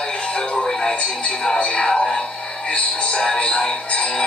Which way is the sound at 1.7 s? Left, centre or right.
Centre.